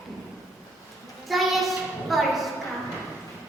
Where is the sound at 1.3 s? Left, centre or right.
Centre.